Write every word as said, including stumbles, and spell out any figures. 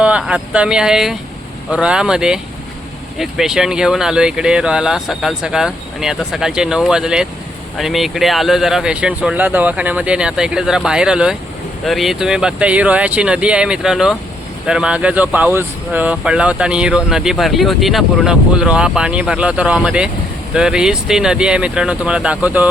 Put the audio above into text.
आत्ता मी आहे रोह्यामध्ये, एक पेशंट घेऊन आलो इकडे रोह्याला सकाळ सकाळ आणि आता सकाळचे नऊ वाजलेत आणि मी इकडे आलो, जरा पेशंट सोडला दवाखान्यामध्ये आणि आता इकडे जरा बाहेर आलो आहे. तर ही तुम्ही बघता, ही रोह्याची नदी आहे मित्रांनो. तर मागं जो पाऊस अ, पडला होता आणि ही रो नदी भरली होती ना, पूर्ण फुल रोहा पाणी भरला होता रोहामध्ये, तर हीच ती नदी आहे मित्रांनो, तुम्हाला दाखवतो.